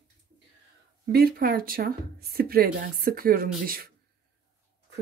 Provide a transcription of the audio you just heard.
Bir parça spreyden sıkıyorum diş.